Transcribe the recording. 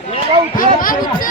13-13.